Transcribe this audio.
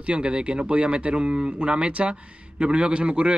Que de que no podía meter una mecha, lo primero que se me ocurrió